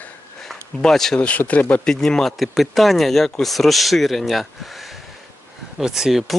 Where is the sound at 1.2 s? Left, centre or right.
Left.